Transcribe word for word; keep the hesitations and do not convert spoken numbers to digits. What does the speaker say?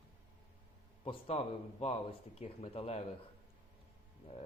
Поставив два ось таких металевих.